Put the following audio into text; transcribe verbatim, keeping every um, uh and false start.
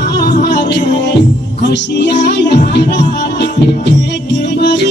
खुशियाँ।